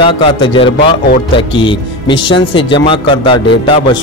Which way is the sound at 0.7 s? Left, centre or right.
Left.